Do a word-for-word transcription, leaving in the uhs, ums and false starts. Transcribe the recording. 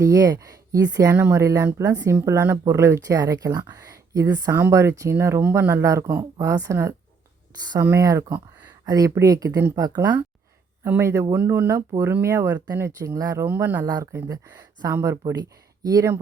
ஈஸியான முறையில் அனுப்பலாம். சிம்பிளான பொருளை வச்சு அரைக்கலாம். இது சாம்பார் வச்சிங்கன்னா ரொம்ப நல்லாயிருக்கும், வாசனை செம்மையாக இருக்கும். அது எப்படி வைக்குதுன்னு பார்க்கலாம். நம்ம இதை ஒன்று ஒன்றா பொறுமையாக வறுத்தோன்னு வச்சிங்களேன், ரொம்ப நல்லாயிருக்கும் இந்த சாம்பார் பொடி. ஈரம்.